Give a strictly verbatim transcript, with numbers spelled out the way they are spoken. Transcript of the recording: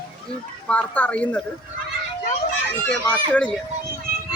ഈ വാർത്ത അറിയുന്നത്. എനിക്ക് വാക്കുകളില്ല.